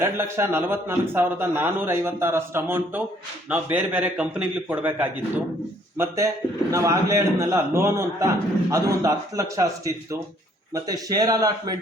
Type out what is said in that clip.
2,44,456ರಷ್ಟು amount ನಾವು ಬೇರೆ ಬೇರೆ ಕಂಪ್ನಿಗಳಿಗೆ ಕೊಡಬೇಕಾಗಿತ್ತು. ಮತ್ತು ನಾವು ಆಗಲೇ ಹೇಳಿದ್ನಲ್ಲ ಲೋನು ಅಂತ, ಅದು ಒಂದು 10 ಲಕ್ಷ ಅಷ್ಟಿತ್ತು. ಮತ್ತು ಶೇರ್ ಅಲಾಟ್ಮೆಂಟ್.